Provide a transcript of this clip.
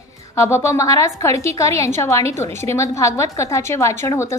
अभप महाराज खडकीकर यांच्या वाणीतून श्रीमद भागवत कथाचे वाचन होत.